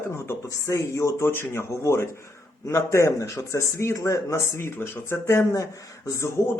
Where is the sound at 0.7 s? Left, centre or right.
Left.